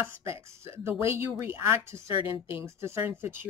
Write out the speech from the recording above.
aspects, the way you react to certain things, to certain